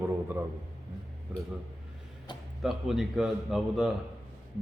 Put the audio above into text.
물어보더라고. 그래서 딱 보니까 나보다.